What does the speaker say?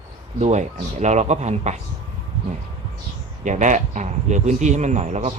ด้วยอันนี้เราก็พันไป เนี่ยอยากได้เหลือพื้นที่ให้มันหน่อยเราก็